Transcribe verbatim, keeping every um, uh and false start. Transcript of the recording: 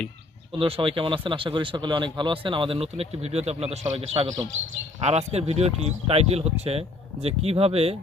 বন্ধুরা, সবাই কেমন আছেন? আশা করি সকলে অনেক ভালো আছেন। আমাদের নতুন একটি ভিডিওতে আপনাদের সবাইকে স্বাগতম। আর আজকের ভিডিওটির টাইটেল হচ্ছে যে কিভাবে।